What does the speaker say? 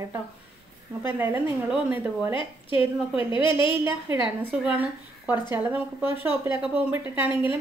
കേട്ടോ. അപ്പോൾ എന്തായാലും നിങ്ങളും ഒന്ന് ഇതുപോലെ ചെയ്ത് നോക്ക്. വലിയ വിലയില്ല, ഇടാനും സുഖമാണ്. കുറച്ചാൾ നമുക്കിപ്പോൾ ഷോപ്പിലൊക്കെ പോകുമ്പോൾ ഇട്ടിട്ടാണെങ്കിലും.